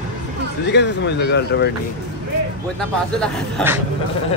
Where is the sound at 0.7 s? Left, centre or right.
Left.